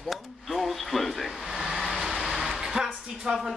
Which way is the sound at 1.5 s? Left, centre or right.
Centre.